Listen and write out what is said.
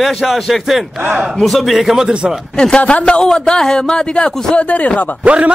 Meesha aad sheegteen Muuse Bixi kama tirsana. Intaad hadda u wadaahe maadigaa ku soo dari raba.